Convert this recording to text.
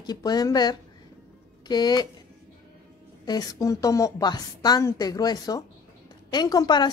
Aquí pueden ver que es un tomo bastante grueso en comparación.